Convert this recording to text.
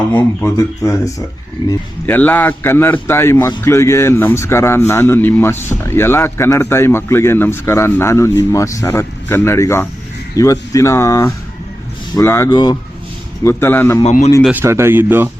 ಅಮ್ಮ ಬದುಕ್ತಾನೆ ಸರ್. ಎಲ್ಲ ಕನ್ನಡ ತಾಯಿ ಮಕ್ಕಳಿಗೆ ನಮಸ್ಕಾರ. ಎಲ್ಲ ಕನ್ನಡ ತಾಯಿ ಮಕ್ಕಳಿಗೆ ನಮಸ್ಕಾರ. ನಾನು ನಿಮ್ಮ ಶರತ್ ಕನ್ನಡಿಗ. ಇವತ್ತಿನ ವ್ಲಾಗು ಗೊತ್ತಲ್ಲ, ನಮ್ಮ ಅಮ್ಮನಿಂದ ಸ್ಟಾರ್ಟ್ ಆಗಿದ್ದು.